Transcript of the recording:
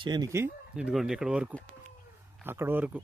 చేనికి ఇదిగోండి ఇక్కడ వరకు, అక్కడ వరకు.